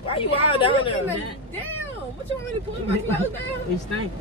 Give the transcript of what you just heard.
Why you all down there? Damn, what you want me to pull my clothes down? It stink.